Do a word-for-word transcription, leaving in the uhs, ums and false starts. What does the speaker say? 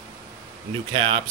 New caps.